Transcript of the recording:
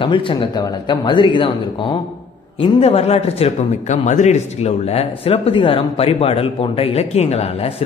தமிழ்ச்சங்கத்தை வளர்த்த மதுரைக்கு தான் வந்திருக்கோம். இந்த வரலாற்று சிறப்பு மிக்க மதுரை டிஸ்ட்ரிக்ட்ல உள்ள சிலப்பதிகாரம், பரிபாடல் போன்ற இலக்கியங்களால.